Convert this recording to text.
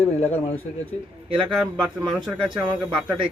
এলাকার মানুষের কাছে? এলাকার মানুষের কাছে আমাকে বার্তাটা।